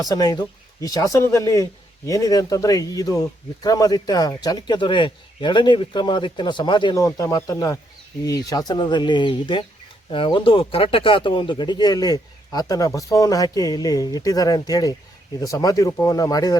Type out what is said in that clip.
ಶಾಸನ ಇದು. ಈ ಶಾಸನದಲ್ಲಿ ಏನಿದೆ ಅಂತಂದರೆ, ಇದು ವಿಕ್ರಮಾದಿತ್ಯ ಚಾಲುಕ್ಯ ದೊರೆ ಎರಡನೇ ವಿಕ್ರಮಾದಿತ್ಯನ ಸಮಾಧಿ ಅನ್ನುವಂಥ ಮಾತನ್ನು ಈ ಶಾಸನದಲ್ಲಿ ಇದೆ. ಒಂದು ಕರಟಕ ಅಥವಾ ಒಂದು ಗಡಿಗೆಯಲ್ಲಿ ಆತನ ಭಸ್ಮವನ್ನು ಹಾಕಿ ಇಲ್ಲಿ ಇಟ್ಟಿದ್ದಾರೆ ಅಂತ ಹೇಳಿ ಇದು ಸಮಾಧಿ ರೂಪವನ್ನು ಮಾಡಿದ್ದಾರೆ.